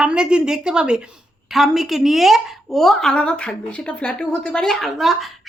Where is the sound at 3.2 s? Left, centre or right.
Left.